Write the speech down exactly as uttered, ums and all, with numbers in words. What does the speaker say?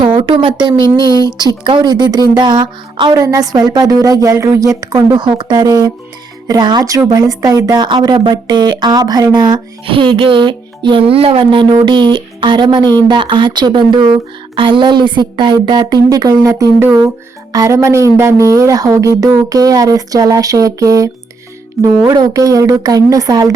ಚೋಟು ಮತ್ತೆ ಮಿನ್ನಿ ಚಿಕ್ಕವರಿದ್ದಿದ್ರಿಂದ ಅವರನ್ನ ಸ್ವಲ್ಪ ದೂರ ಎಲ್ಲರೂ ಎತ್ಕೊಂಡು ಹೋಗ್ತಾರೆ. ರಾಜರು ಬಳಸ್ತಾ ಇದ್ದ ಅವರ ಬಟ್ಟೆ, ಆಭರಣ, ಹೀಗೆ ಎಲ್ಲವನ್ನ ನೋಡಿ ಅರಮನೆಯಿಂದ ಆಚೆ ಬಂದು ಅಲ್ಲಲ್ಲಿ ಸಿಗ್ತಾ ಇದ್ದ ತಿಂಡಿಗಳನ್ನ ತಿಂದು ಅರಮನೆಯಿಂದ ನೇರ ಹೋಗಿದ್ದು K R S ಜಲಾಶಯಕ್ಕೆ. ನೋಡೋಕೆ ಎರಡು ಕಣ್ಣು ಸಾಲದು.